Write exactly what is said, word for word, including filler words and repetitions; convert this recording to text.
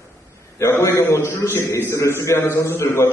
야구의 경우 출루 시 베이스를 수비하는 선수들과.